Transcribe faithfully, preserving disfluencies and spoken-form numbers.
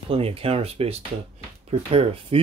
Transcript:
Plenty of counter space to prepare a feast.